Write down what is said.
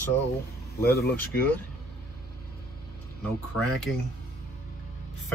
So leather looks good. No cracking.